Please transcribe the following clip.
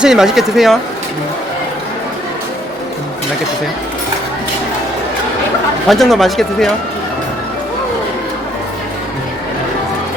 천천히 맛있게 드세요. 맛있게 드세요. 반찬도 맛있게 드세요.